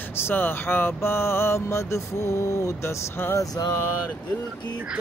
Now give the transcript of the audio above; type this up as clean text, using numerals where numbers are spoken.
सहाबा मदफू 10,000। दिल की।